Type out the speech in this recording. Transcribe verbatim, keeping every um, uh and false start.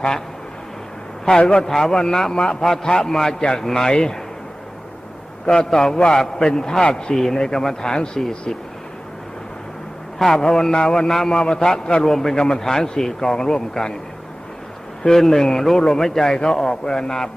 ทะ ถ้าก็ถามว่านะมะพะทะมาจากไหน ก็ตอบว่าเป็นธาตุสี่ในกรรมฐานสี่สิบ ถ้าภาวนาว่านะมะพะทะก็รวมเป็นกรรมฐานสี่กองร่วมกัน คือหนึ่งรู้ลมหายใจเขาออกเวลา